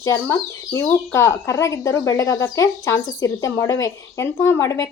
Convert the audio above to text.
ಚರ್ಮ ನೀವು ಕರ್ರಗಿದ್ದರೂ ಬೆಳ್ಳಗಾಗೋಕ್ಕೆ ಚಾನ್ಸಸ್ ಇರುತ್ತೆ. ಮೊಡವೆ, ಎಂತಹ ಮೊಡವೆ.